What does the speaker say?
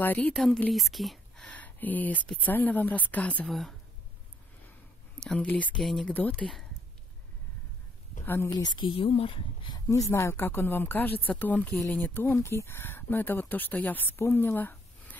Колорит английский. И специально вам рассказываю английские анекдоты, английский юмор. Не знаю, как он вам кажется, тонкий или не тонкий, но это вот то, что я вспомнила.